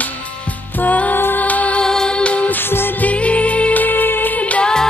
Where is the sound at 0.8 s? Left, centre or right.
Left.